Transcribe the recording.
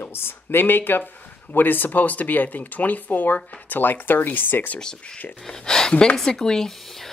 They make up what is supposed to be, I think, 24 to like 36 or some shit. Basically,